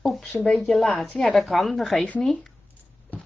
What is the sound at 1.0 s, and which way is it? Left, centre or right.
Speech, left.